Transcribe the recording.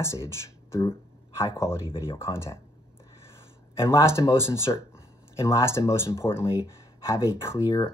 Message through high quality video content. And last and most importantly, have a clear